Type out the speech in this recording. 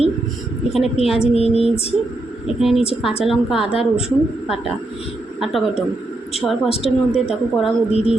এখানে পেঁয়াজ নিয়ে নিয়েছি, এখানে নিয়েছি কাঁচা লঙ্কা, আদা, রসুন বাটা আর টমেটো। সবার ফার্স্টের মধ্যে দেখো কড়া দিয়ে।